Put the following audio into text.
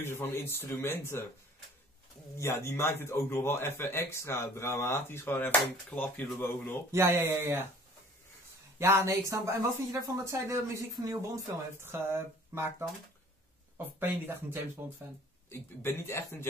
Van instrumenten. Ja, die maakt het ook nog wel even extra dramatisch. Gewoon even een klapje erbovenop. Ja, nee, ik snap. En wat vind je ervan dat zij de muziek van de nieuwe Bondfilm heeft gemaakt dan? Of ben je niet echt een James Bond fan? Ik ben niet echt een